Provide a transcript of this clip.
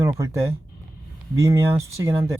볼 때 미미한 수치이긴 한데.